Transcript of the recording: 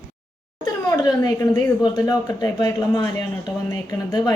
അടുത്തൊരു മോഡൽ വന്നേക്കണത് ഇതുപോലത്തെ locker type ആയിട്ടുള്ള മാലയാണ് കേട്ടോ വന്നേക്കണത്.